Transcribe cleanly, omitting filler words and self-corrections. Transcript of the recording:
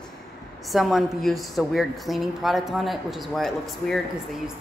Someone used a weird cleaning product on it, which is why it looks weird, because they used